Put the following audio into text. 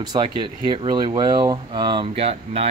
Looks like it hit really well. Got nice.